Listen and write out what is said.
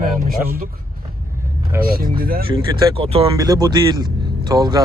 Vermiş olduk. Evet. Şimdiden. Çünkü tek otomobili bu değil Tolga.